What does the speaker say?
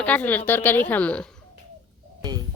কাঁঠালের তরকারি খামো।